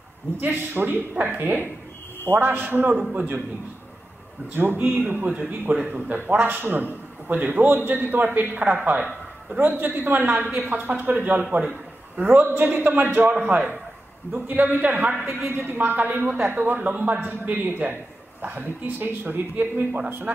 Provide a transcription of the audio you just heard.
নিজের শরীরটাকে পড়াশুনোর উপযোগী, যোগীর উপযোগী করে তুলতে হবে, পড়াশুনোর উপযোগী। রোজ যদি তোমার পেট খারাপ হয়, রোজ যদি তোমার নাক দিয়ে ফঁচ ফঁচ করে জল পড়ে, রোজ যদি তোমার জ্বর হয়, 2 কিলোমিটার হাঁটতে গিয়ে যদি মা কালীর মতো এত বড় লম্বা জিভ বেরিয়ে যায়, তাহলে কি সেই শরীর দিয়ে তুমি পড়াশোনা?